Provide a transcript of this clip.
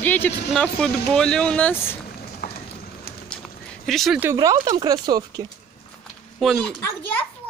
Дети тут на футболе у нас. Ришуль, ты убрал там кроссовки? Вон. А где?